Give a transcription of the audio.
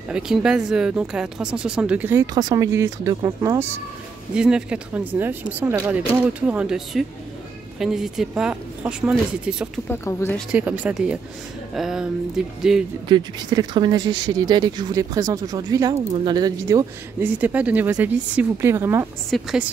Avec une base donc à 360 degrés, 300 ml de contenance, 19,99. Il me semble avoir des bons retours, hein, dessus. Après, n'hésitez pas, franchement, n'hésitez surtout pas quand vous achetez comme ça du petit électroménager chez Lidl et que je vous les présente aujourd'hui là, ou même dans les autres vidéos. N'hésitez pas à donner vos avis, s'il vous plaît, vraiment, c'est précieux.